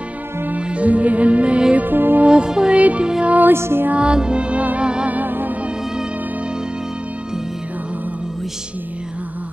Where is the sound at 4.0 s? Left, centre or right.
Right.